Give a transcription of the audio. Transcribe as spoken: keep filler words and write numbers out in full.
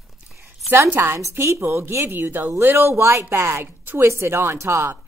Sometimes people give you the little white bag twisted on top.